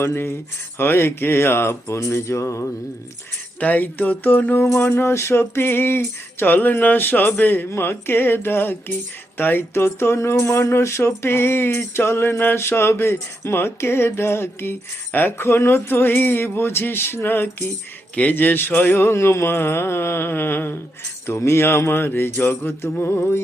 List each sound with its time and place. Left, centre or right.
0.0 s speech: left
3.6 s music: left
4.6 s music: left
9.4 s speech: left
18.1 s music: left
21.2 s music: left